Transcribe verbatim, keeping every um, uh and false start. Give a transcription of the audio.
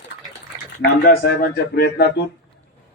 नामदार साहेबांच्या प्रयत्नातून.